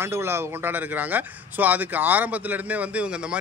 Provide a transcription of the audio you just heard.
ஆண்டு விழாவை கொண்டாட இருக்கிறாங்க. ஸோ அதுக்கு ஆரம்பத்துலேருந்தே வந்து இவங்க இந்த மாதிரி.